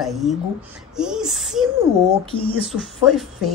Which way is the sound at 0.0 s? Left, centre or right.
Centre.